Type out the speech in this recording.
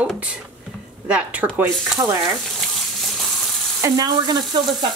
That turquoise color. And now we're gonna fill this up.